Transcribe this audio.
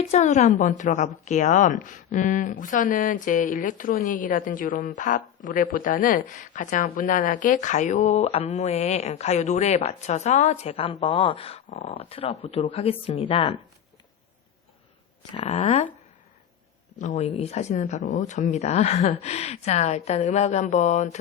실전으로 한번 들어가 볼게요. 우선은 이제 electronic이라든지 이런 팝 노래보다는 가장 무난하게 가요 안무에, 가요 노래에 맞춰서 제가 한번 틀어보도록 하겠습니다. 자, 이 사진은 바로 접니다. 자, 일단 음악을 한번.